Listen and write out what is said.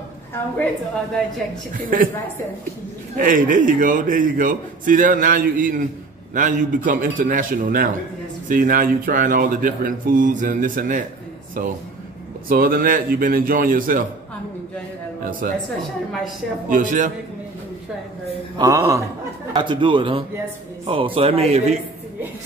I'm going to order jerk chicken with rice and peas. Hey, there you go, there you go. See there, now you eating, now you become international now. Yes. See, now you trying all the different foods and this and that. Yes. So other than that, you've been enjoying yourself. I'm enjoying it a lot. Yes, sir. Especially my chef. Your chef? Make me try very much. Ah, got to do it, huh? Yes, please. Oh, so that means if he.